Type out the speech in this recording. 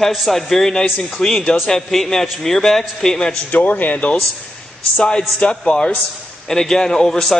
Passenger side very nice and clean. Does have paint match mirror backs, paint match door handles, side step bars, and again oversized.